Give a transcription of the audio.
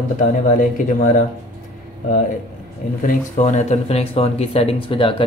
बताने वाले हैं कि जो हमारा इन्फिनिक्स फ़ोन है, तो इन्फिनिक्स फ़ोन की सेटिंग्स पे जाकर।